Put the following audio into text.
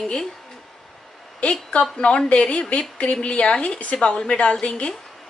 1 cup non dairy whip cream लिया है, इसे बाउल में डाल देंगे।